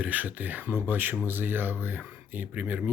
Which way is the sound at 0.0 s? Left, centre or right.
Right.